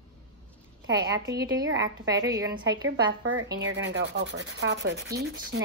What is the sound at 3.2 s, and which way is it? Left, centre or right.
Sanding, right.